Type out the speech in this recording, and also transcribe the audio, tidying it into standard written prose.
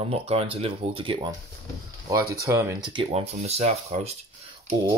I'm not going to Liverpool to get one. I determined to get one from the South Coast or